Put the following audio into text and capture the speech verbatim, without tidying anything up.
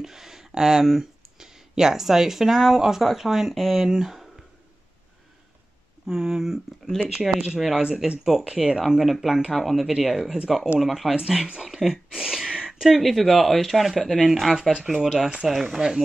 Um, yeah, so for now I've got a client in. Um, literally only just realised that this book here that I'm gonna blank out on the video has got all of my clients' names on it. Totally forgot. I was trying to put them in alphabetical order, so I wrote them